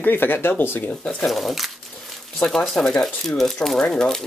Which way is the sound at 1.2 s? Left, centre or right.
Centre.